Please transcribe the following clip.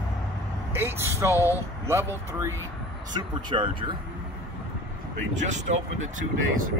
8-stall level 3 supercharger. They just opened it 2 days ago.